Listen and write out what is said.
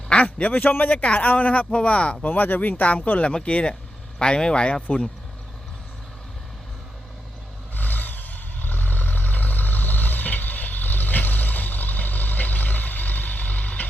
อ่ะเดี๋ยวไปชมบรรยากาศเอานะครับ เพราะว่าผมว่าจะวิ่งตามก้นแหละเมื่อกี้เนี่ย ไปไม่ไหวครับฝุ่น